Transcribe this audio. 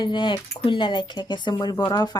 Rake খুললা রেখে গেছে মোর বড়।